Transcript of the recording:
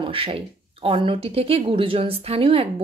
মশাই, অন্যটি থেকে গুরুজন স্থানীয় এক।